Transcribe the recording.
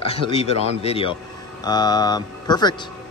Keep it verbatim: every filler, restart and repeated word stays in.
I leave it on video. Um, perfect.